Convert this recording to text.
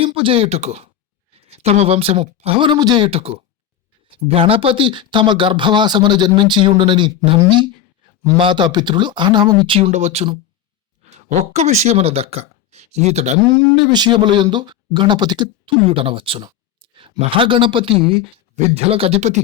జయింపజేయుటకు, తమ వంశము పావనము చేయుటకు గణపతి తమ గర్భవాసమున జన్మించియుండునని నమ్మి మాతాపితృలు ఆ నామమిచ్చి ఉండవచ్చును. ఒక్క విషయమున దక్క ఈతడన్ని విషయముల యందు గణపతికి తుల్యుడనవచ్చును. మహాగణపతి విద్యలకు అధిపతి.